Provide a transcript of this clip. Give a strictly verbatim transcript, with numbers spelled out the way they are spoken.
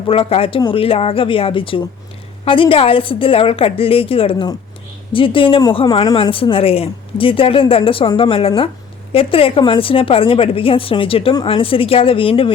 ഉള്ള കാറ്റ് മുറിയിലാകെ വ്യാപിച്ചു. അതിന്റെ ആലസ്യത്തിൽ അവൾ കട്ടിലേക്ക് കിടന്നു. ജിത്തുവിന്റെ മുഖമാണ് മനസ്സ് നിറയെ. ജിത്തേട്ടൻ തന്റെ സ്വന്തമല്ലെന്ന് എത്രയൊക്കെ മനസ്സിനെ പറഞ്ഞു പഠിപ്പിക്കാൻ ശ്രമിച്ചിട്ടും അനുസരിക്കാതെ വീണ്ടും.